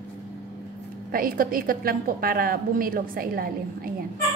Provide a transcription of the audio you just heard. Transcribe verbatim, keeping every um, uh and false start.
Paikot-ikot lang po para bumilog sa ilalim. Ayan.